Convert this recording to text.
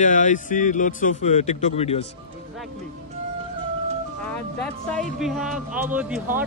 Yeah, I see lots of TikTok videos. Exactly. And that side we have our the heart.